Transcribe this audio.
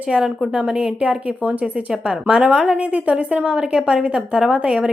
చేయాలనుకుంటున్నామని ఎన్టీఆర్ కి ఫోన్ చేసి చెప్పాను. మన వాళ్ళనేది తొలి సినిమా వరకే పరిమితం. తర్వాత ఎవరి